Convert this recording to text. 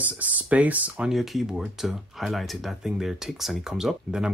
Space on your keyboard to highlight it. That thing there ticks and it comes up. Then I'm